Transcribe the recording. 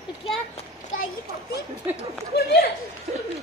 क्या?